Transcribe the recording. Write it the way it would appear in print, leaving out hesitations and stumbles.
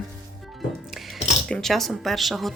Тим часом перша.